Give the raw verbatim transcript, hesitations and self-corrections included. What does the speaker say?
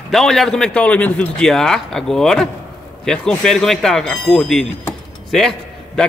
Dá uma olhada como é que tá o alinhamento do filtro de ar agora, certo? Confere como é que tá a cor dele, certo?